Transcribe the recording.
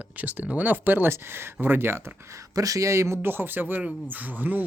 Частину. Вона вперлась в радіатор. Перше я її мудохався, вгнув.